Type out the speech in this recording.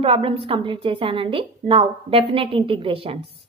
Problems complete చేశానండి. Now definite integrations.